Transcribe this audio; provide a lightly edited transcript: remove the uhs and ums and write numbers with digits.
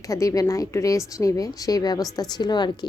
দিবে না, একটু রেস্ট নিবে, সেই ব্যবস্থা ছিল আর কি।